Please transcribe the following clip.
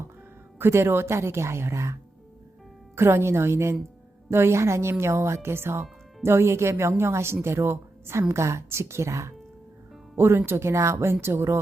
그대로 따르게 하여라. 그러니 너희는 너희 하나님 여호와께서 너희에게 명령하신 대로 삼가 지키라. 오른쪽이나 왼쪽으로.